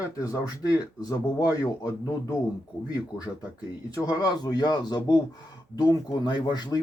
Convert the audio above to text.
Завжди забуваю одну думку, вік уже такий. І цього разу я забув думку найважливішу.